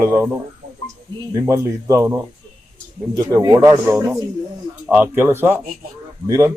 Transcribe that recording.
ಬೆಳೆದವನು, ನಿಮ್ಮಲ್ಲಿ ಇದ್ದವನು, ನಿಮ್ಮ ಜೊತೆ ಓಡಾಡಿದವನು. ಆ ಕೆಲಸ ನಿರಂತರ.